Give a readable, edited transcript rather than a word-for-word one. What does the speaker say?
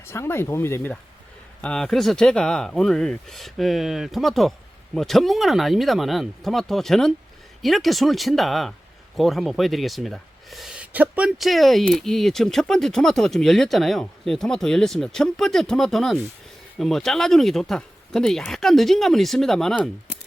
상당히 도움이 됩니다. 그래서 제가 오늘 토마토 뭐 전문가는 아닙니다만은 토마토 저는 이렇게 순을 친다. 그걸 한번 보여드리겠습니다. 첫 번째 지금 첫 번째 토마토가 좀 열렸잖아요. 네, 토마토 열렸습니다. 첫 번째 토마토는 뭐 잘라주는 게 좋다. 근데 약간 늦은 감은 있습니다만은.